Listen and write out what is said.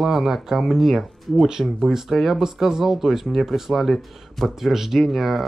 Она ко мне очень быстро, я бы сказал. То есть мне прислали подтверждение.